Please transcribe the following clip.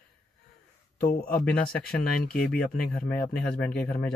तो अब बिना सेक्शन 9 किए भी अपने घर में, अपने हस्बैंड के घर में।